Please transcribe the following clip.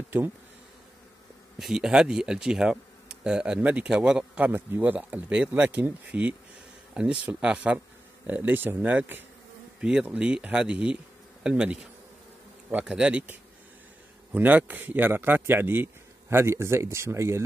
في هذه الجهة الملكة قامت بوضع البيض، لكن في النصف الآخر ليس هناك بيض لهذه الملكة. وكذلك هناك يرقات، يعني هذه الزائدة الشمعية.